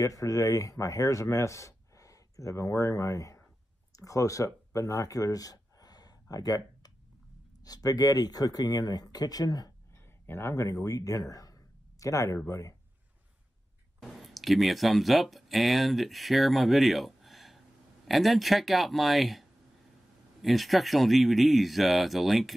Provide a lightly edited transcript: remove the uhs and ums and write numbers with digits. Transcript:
It for today. My hair's a mess because I've been wearing my close-up binoculars. I got spaghetti cooking in the kitchen, and I'm going to go eat dinner. Good night, everybody. Give me a thumbs up and share my video. And then check out my instructional DVDs. The link